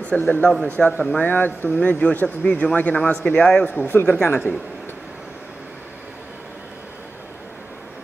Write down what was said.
सल्लल्लाहु अलैहि वसल्लम फरमाया, तुम में जो शख्स भी जुमा की नमाज के लिए आए उसको गुस्ल करके आना चाहिए।